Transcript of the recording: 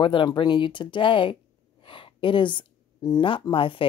That I'm bringing you today. It is not my favorite.